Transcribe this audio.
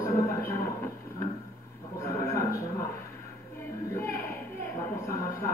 Ammazzare c'è un'altra. La posso ammazzare, c'è un'altra. La posso ammazzare.